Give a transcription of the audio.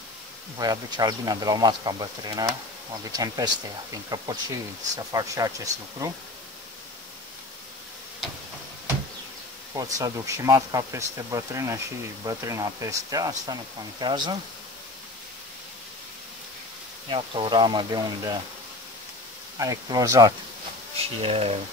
Voi aduce albina de la o matca bătrână, o aducem peste ea, fiindcă pot și să fac și acest lucru. Pot să aduc și matca peste bătrână și bătrâna peste, asta nu contează. Iată o ramă de unde a eclozat și e